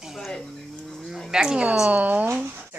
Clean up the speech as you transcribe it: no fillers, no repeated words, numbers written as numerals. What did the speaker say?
And back he goes.